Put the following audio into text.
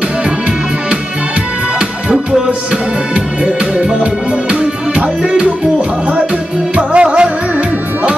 그것은 내 마음을 달래려고 하는 말.